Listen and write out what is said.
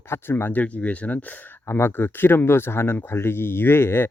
밭을 만들기 위해서는 아마 그 기름 넣어서 하는 관리기 이외에.